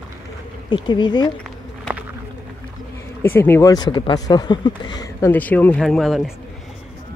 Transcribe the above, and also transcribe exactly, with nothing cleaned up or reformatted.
Este video. Ese es mi bolso que pasó, donde llevo mis almohadones.